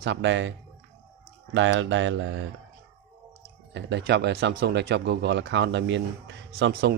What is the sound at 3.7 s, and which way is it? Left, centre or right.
A man's voice, right.